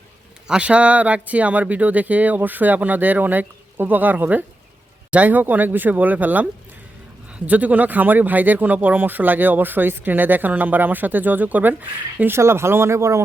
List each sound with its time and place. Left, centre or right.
0.4 s speech: centre
12.4 s speech: right